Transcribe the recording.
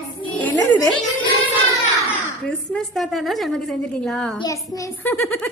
என்னது இது? கிறிஸ்மஸ் தாத்தா தான் சண்மதி செஞ்சிருக்கீங்களா? Yes miss.